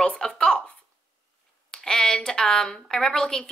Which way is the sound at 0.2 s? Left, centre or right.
Centre.